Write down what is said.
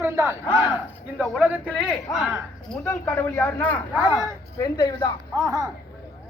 பிறந்தால் இந்த உலகத்திலே முதல் கடவுள் யாருன்னா பெண் தெய்வம் தான்.